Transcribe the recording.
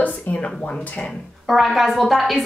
In 110. Alright guys, well that is